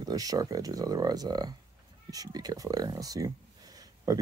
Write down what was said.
Those sharp edges, otherwise you should be careful there. I'll see you.